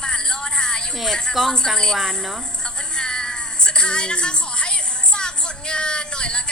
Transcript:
บ้านรอทาอยู่ แถบก้องกังวานเนาะ ขอบคุณค่ะ สุดท้ายนะคะ ขอให้ฝากผลงานหน่อยละ